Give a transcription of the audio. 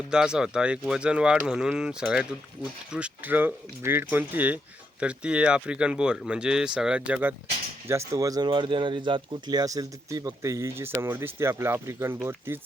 मुद्दा असा होता, एक वजन वाढ म्हणून सगळ्यात उत्कृष्ट ब्रीड कोणती आहे, तर ती आहे आफ्रिकन बोर. म्हणजे सगळ्यात जगात जास्त वजन वाढ देणारी जात कुठली असेल तर ती फक्त ही जी समोर दिसते आपल्या आफ्रिकन बोर तीच.